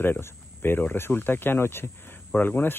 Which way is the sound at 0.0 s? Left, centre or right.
Left.